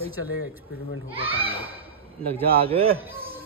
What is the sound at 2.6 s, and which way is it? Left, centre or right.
Speech, centre.